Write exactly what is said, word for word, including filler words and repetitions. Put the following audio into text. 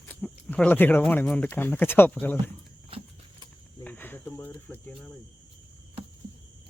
വെള്ളത്തിൽ കൂടെ പോണെന്നുണ്ട്, കണ്ണൊക്കെ ചുവപ്പ് കളർ. ലൈറ്റ് തട്ടുമ്പോൾ റിഫ്ലക്ട് ചെയ്യുന്നതാണ്.